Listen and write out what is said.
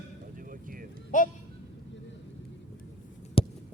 Hadi bakayım. Hop.